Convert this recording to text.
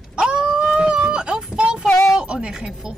Oh, een Volvo. Oh nee, geen Volvo.